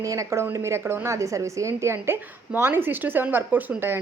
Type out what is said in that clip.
నేను ఎక్కడ ఉండి మీరు ఎక్కడ ఉన్నా అదే సర్వీస్. ఏంటి అంటే morning 6 to 7 workouts ఉంటాయండి.